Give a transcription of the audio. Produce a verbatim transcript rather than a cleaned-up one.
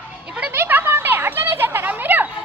ఇప్పుడు మీ పాప ఉంటే అట్లనే చేస్తారా మీరు?